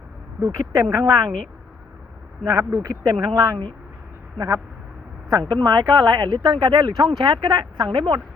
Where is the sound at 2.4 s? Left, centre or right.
Right.